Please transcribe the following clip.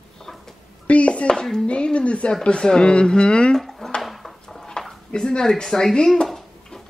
Bee says your name in this episode. Mm-hmm. Isn't that exciting?